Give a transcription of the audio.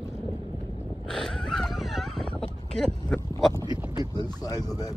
Look at the size of that.